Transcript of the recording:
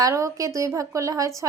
12কে 2 ভাগ করলে হয় 6।